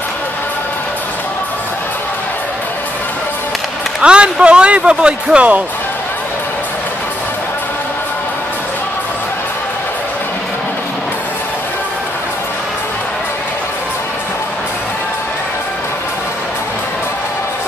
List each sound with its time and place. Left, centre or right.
4.0 s speech: centre